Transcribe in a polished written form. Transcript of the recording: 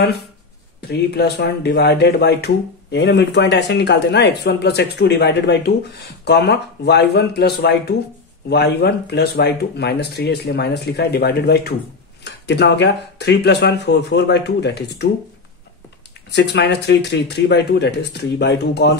3 plus 1 divided by 2, यही ना mid point ऐसे निकालते हैं ना, x1 plus x2 divided by 2 comma y1 plus y2, y1 plus y2 minus 3 है इसलिए माइनस लिखा है, डिवाइडेड बाई 2 कितना हो गया 3 plus 1 4, 4 by 2 that is 2, 6 minus 3 3, 3 by 2 that is 3 by 2। कौन